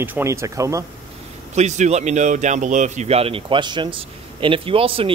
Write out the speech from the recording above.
2020 Tacoma. Please do let me know down below if you've got any questions. And if you also need